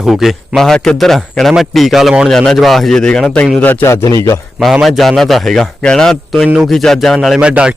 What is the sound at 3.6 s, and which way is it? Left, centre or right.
Speech, left.